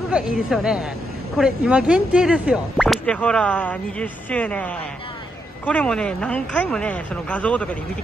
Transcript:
がいいですよね。これ今限定ですよ。そしてほら、20周年。これもね、何回もね、その画像とかで見て。